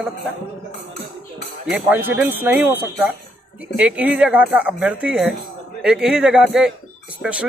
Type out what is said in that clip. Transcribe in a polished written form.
लगता है। ये कोइंसिडेंस नहीं हो सकता कि एक ही जगह का अभ्यर्थी है, एक ही जगह के स्पेशलिस्ट।